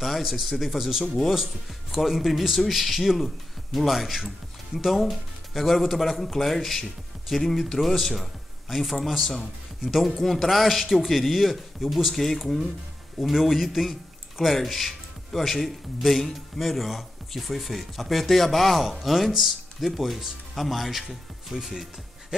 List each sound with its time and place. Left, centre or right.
0.0 s speech: centre